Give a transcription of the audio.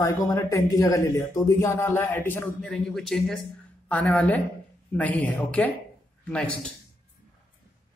5 को मैंने 10 की जगह ले लिया, तो भी क्या आने वाला है, एडिशन उतनी रहेंगी, कोई चेंजेस आने वाले नहीं है। Okay, next.